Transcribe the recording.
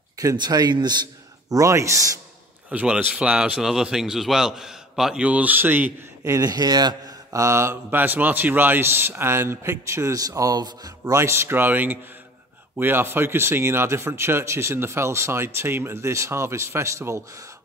Contains rice, as well as flowers and other things as well. But you will see in here basmati rice and pictures of rice growing. We are focusing in our different churches in the Fellside team at this Harvest Festival.